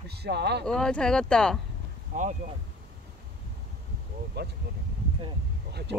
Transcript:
Good shot. 와, 잘 갔다. 아, 좋아. 맞을 뻔했네. 네.